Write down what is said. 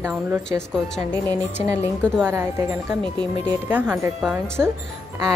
Download చేసుకోవచ్చండి. నేను ఇచ్చిన లింక్ ద్వారా అయితే కనుక మీకు ఇమీడియట్గా 100 పాయింట్స్ యాడ్.